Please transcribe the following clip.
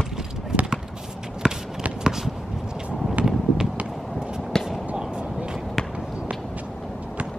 Oh, really?